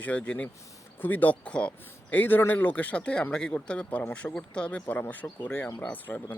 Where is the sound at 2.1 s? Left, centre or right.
Left.